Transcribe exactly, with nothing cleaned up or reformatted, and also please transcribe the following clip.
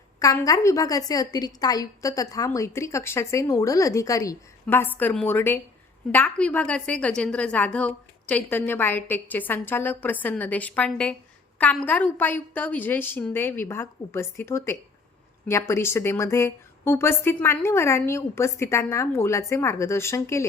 कामगार विभागाचे अतिरिक्त आयुक्त तथा मैत्री कक्षाचे नोडल अधिकारी भास्कर मोरडे, डाक विभागाचे गजेंद्र जाधव, चैतन्य बायोटेकचे संचालक प्रसन्न देशपांडे, कामगार उपायुक्त विजय शिंदे विभाग उपस्थित होते. या परिषदेमध्ये उपस्थित मान्यवरांनी उपस्थितांना मोलाचे मार्गदर्शन केले.